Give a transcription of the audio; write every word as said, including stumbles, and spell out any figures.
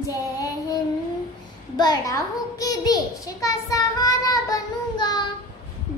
जय हिंद। बड़ा होके देश का सहारा बनूंगा।